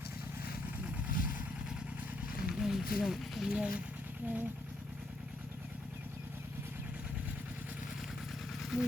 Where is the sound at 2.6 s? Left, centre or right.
Centre.